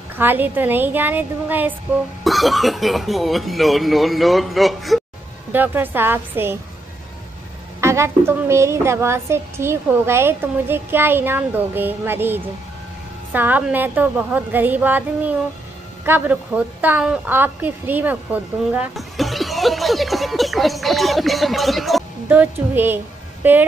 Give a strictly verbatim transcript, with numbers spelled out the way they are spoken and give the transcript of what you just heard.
खाली तो नहीं जाने दूंगा इसको। No no no no. Doctor साहब से, अगर तुम मेरी दवा से ठीक हो गए तो मुझे क्या इनाम दोगे? मरीज, साहब मैं तो बहुत गरीब आदमी हूँ, कब्र खोदता हूँ, आपकी फ्री में खोद दूंगा। दो चूहे पेड़।